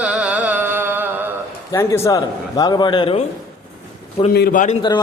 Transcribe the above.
Thank you sir, బాగా పాడారు. ఇప్పుడు మీరు పాడిన తర్వాత.